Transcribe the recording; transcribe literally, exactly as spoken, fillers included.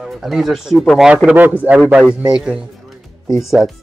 And these are super marketable because everybody's making these sets.